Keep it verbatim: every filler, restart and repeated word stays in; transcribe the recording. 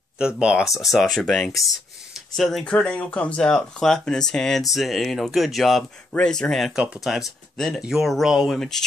The boss, Sasha Banks. So then Kurt Angle comes out, clapping his hands, you know, good job, raised her hand a couple times. Then your Raw Women's